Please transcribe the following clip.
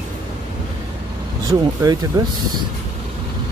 Zo uit de bus.